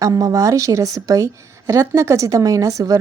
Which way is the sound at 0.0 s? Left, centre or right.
Right.